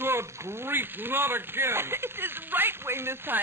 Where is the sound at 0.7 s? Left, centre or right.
Right.